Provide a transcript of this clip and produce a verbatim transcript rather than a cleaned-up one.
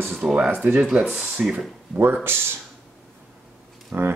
This is the last digit. Let's see if it works. I